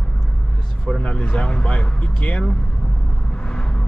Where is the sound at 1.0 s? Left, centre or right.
Left.